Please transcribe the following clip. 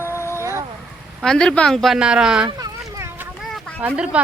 வந்திருப்பாங்கப்பா, நேரம் வந்திருப்பாங்க.